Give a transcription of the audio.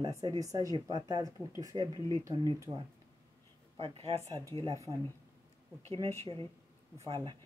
C'est de ça que je partage pour te faire briller ton étoile. Par grâce à Dieu, la famille. Ok, mes chéris? Voilà.